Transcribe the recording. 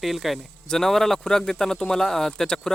येईल काय नाही. जनावराला खुराक देताना तुम्हाला त्याच्या खुराक.